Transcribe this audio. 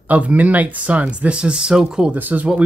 of Midnight Suns. This is so cool. This is what we